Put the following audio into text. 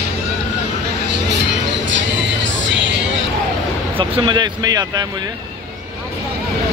सबसे मज़ा इसमें ही आता है मुझे।